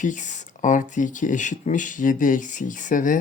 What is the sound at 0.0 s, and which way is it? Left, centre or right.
Speech, left.